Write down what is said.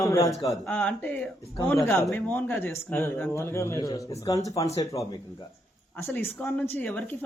Branch కాదు. అంటే own గా మేము ఓన్ గా చేసుకున్నాం ఇదంతా. ఓన్గా మీరు. ఇస్కాన్ నుంచి ఫండ్స్ ఎట్ రావు మీకు ఇంకా. అసలు ఇస్కాన్ నుంచి ఎవరికి.